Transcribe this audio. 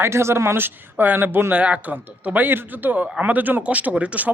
60,000 মানুষ মানে বন্যায় আক্রান্ত। তো ভাই এটা তো আমাদের জন্য কষ্টকর, একটু।